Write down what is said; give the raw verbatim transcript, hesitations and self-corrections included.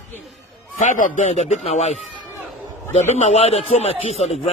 Five of them, they beat my wife. They beat my wife, they throw my kids on the ground.